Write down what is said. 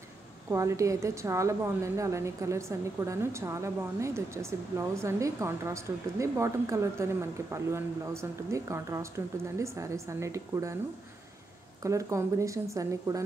Quality అయితే చాలా బాగుందండి. అలానే కలర్స్ అన్నీ కూడాను చాలా బాగున్నాయి. ఇది వచ్చేసి బ్లౌజ్ అండి, కాంట్రాస్ట్ ఉంటుంది. బాటమ్ కలర్తోనే మనకి పళ్ళు అండ్ బ్లౌజ్ ఉంటుంది, కాంట్రాస్ట్ ఉంటుందండి. శారీస్ అన్నిటికి కూడాను కలర్ కాంబినేషన్స్ అన్నీ కూడా.